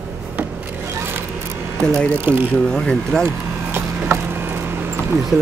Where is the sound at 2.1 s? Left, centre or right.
Right.